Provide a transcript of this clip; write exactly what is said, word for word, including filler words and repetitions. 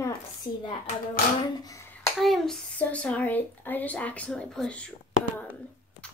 Not see that other one. I am so sorry. I just accidentally pushed um,